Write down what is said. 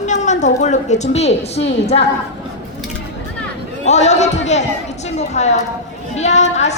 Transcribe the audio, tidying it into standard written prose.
명만 더 고를게. 준비 시작. 여기 두 개. 이 친구 가요. 미안.